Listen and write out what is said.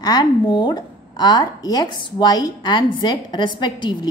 And mode are x, y and z respectively.